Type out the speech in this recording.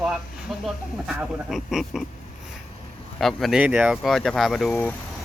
อกเบิ่งรถตั้งหนาวนะ ครับวันนี้เดี๋ยวก็จะพามาดู